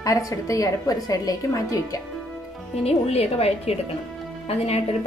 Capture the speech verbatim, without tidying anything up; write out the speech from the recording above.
അരച്ചെടുത്ത ഈ അരപ്പ് ഒരു സൈഡിലേക്ക് മാറ്റി വയ്ക്കാം. ഇനി ഉള്ളിയൊക്കെ വഴറ്റിയെടുക്കണം. അതിനായിട്ടൊരു